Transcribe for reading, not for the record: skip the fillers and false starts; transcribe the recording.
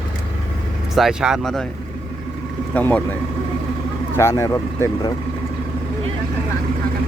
สายชาร์จมาด้วย ทั้งหมดเลย ชาร์จในรถเต็มแล้ว ข้างหลังพากัน